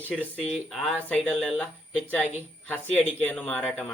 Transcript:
ಶಿರಸಿ ಆ ಸೈಡಲ್ಲೆಲ್ಲ ಹೆಚ್ಚಾಗಿ ಹಸಿ ಅಡಿಕೆಯನ್ನು ಮಾರಾಟ.